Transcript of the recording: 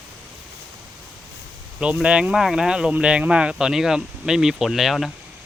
ลมแรงมากนะฮะลมแรงมาก ตอนนี้ก็ไม่มีฝนแล้วนะ